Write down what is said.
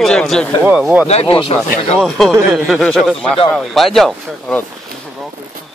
Где? Вот. Пойдем. Рот.